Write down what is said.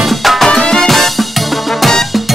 (no speech)